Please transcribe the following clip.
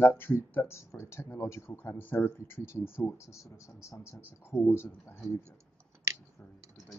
That's a very technological kind of therapy, treating thoughts as sort of in some sense a cause of the behavior, which is very debatable.